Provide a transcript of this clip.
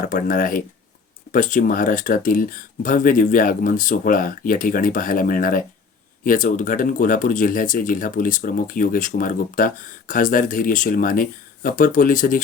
पडणार आहे. पश्चिम महाराष्ट्रातील भव्य दिव्य आगमन सोहळा या ठिकाणी पाहायला मिळणार आहे. याचं उद्घाटन कोल्हापूर जिल्ह्याचे जिल्हा पोलीस प्रमुख योगेश कुमार गुप्ता, खासदार धैर्यशील माने, अपर पोलीस अधीक्षक.